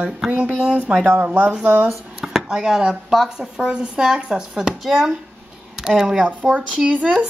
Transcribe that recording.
Green beans. My daughter loves those. I got a box of frozen snacks. That's for the gym. And we got 4 cheeses.